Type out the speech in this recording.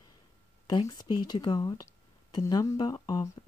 Thanks be to God, the number of